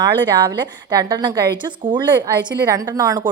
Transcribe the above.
ആൾ രാവിലെ രണ്ടെണ്ണം കഴിച്ചു. സ്കൂളിൽ ആഴ്ചയിൽ രണ്ടെണ്ണമാണ്.